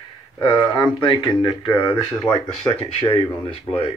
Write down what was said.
I'm thinking that this is like the second shave on this blade.